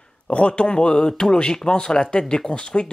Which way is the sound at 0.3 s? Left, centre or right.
Left.